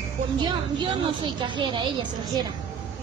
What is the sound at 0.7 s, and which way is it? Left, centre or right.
A woman's voice, centre.